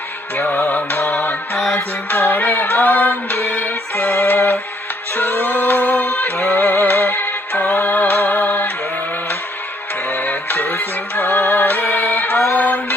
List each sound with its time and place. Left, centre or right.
0.5 s music: left
1.7 s music: left
6.3 s music: left
7.2 s music: left
10.1 s music: left